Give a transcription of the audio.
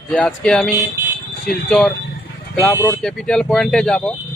যে আজকে আমি শিলচর club road capital পয়েন্টে যাব।